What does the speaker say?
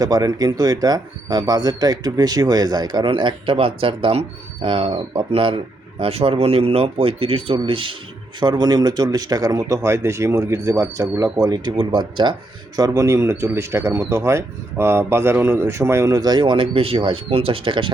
পারেন, কিন্তু এটা বাজেটটা একটু বেশি হয়ে যায়, কারণ একটা বাচ্চার দাম আপনার সর্বনিম্ন 35-40, সর্বনিম্ন 40 টাকার মতো হয়। দেশি মুরগির যে বাচ্চাগুলো কোয়ালিটিফুল বাচ্চা সর্বনিম্ন 40 টাকার মতো হয়। বাজার সময় অনুযায়ী অনেক বেশি হয়, 50 টাকা।